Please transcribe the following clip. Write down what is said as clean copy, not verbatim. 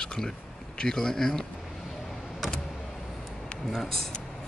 Just kind of jiggle it out, and that's